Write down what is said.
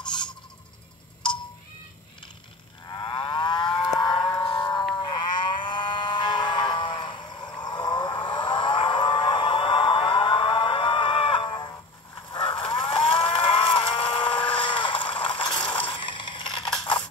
(no speech)